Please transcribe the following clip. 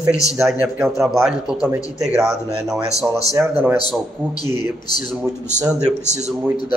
Felicidade, né? Porque é um trabalho totalmente integrado, né? Não é só o Lacerda, não é só o Cook, eu preciso muito do Sandro, eu preciso muito.